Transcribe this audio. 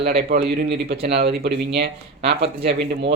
அடைப்பால் urinary பிரச்சனை அவதிப்படுவீங்க. 45 point.